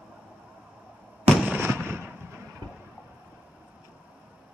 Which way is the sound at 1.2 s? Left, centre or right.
Right.